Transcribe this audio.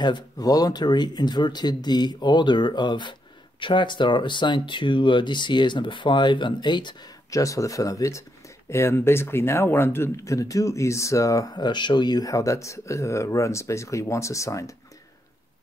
Have voluntarily inverted the order of tracks that are assigned to DCAs number 5 and 8, just for the fun of it. And basically now what I'm going to do is show you how that runs basically once assigned.